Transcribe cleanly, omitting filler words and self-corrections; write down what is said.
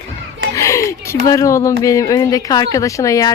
Kibar oğlum benim, önündeki arkadaşına yer.